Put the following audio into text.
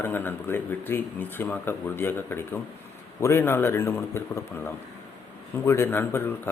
பாருங்கள் நண்பர்களே, வெற்றி நிச்சயமாக உறுதியாக கிடைக்கும். ஒரே நாளில் 2-3 பேர் கூட பண்ணலாம். உங்களுடைய நண்பர்களுக்காக.